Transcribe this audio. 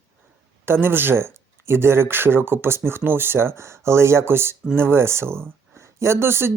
Та невже? І Дерек широко посміхнувся, але якось невесело. Я досить